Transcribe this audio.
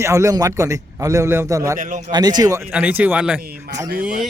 เอาเรื่องวัดก่อนดิ เอาเริ่มต้นวัด อันนี้ชื่อวัดเลย อันนี้